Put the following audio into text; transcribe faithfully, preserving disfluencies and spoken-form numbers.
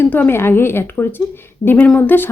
কিন্তু আমি আগেই অ্যাড করেছি। ডিমের মধ্যে।